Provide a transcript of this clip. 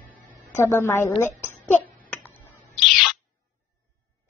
Some of my lipstick.